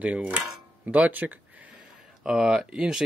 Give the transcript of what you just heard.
У датчик, а інший.